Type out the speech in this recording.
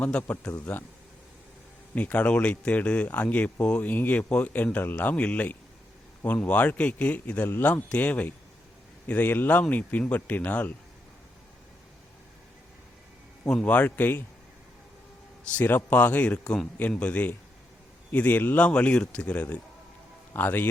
சம்பந்தப்பட்டதுதான். நீ கடவுளை தேடு, அங்கே போ, இங்கே போ என்றெல்லாம் இல்லை. உன் வாழ்க்கைக்கு இதெல்லாம் தேவை. இதையெல்லாம் நீ பின்பற்றினால் உன் வாழ்க்கை சிறப்பாக இருக்கும் என்பதே இது எல்லாம் வலியுறுத்துகிறது. அதை.